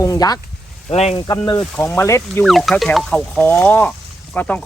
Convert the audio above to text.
งยักษ์แหล่งกำเนิดของเมล็ดอยู่แถวแถวเขาคอ ก็ต้อง